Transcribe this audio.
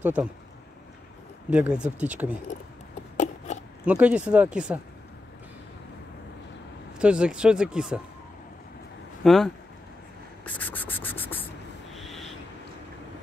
Кто там бегает за птичками? Ну-ка иди сюда, киса. Что это за киса? А? Кс-кс-кс-кс-кс.